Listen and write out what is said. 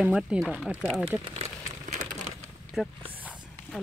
หมดนี่ดอก อาจจะเอาจัก